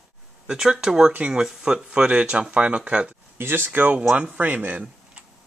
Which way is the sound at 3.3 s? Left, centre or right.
Right.